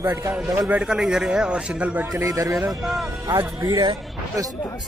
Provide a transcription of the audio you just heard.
Bed का, double bed का लिए इधर है और सिंगल बेड के लिए इधर भी है। तो आज भीड़ है तो।